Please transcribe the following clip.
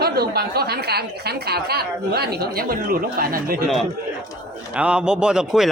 เขาดงบัง เขาหันขา หันขาข้างหัวนี่เขายังบ่หลุดลงปานนั้นเลย เนาะ เอา บ่ต้องคุย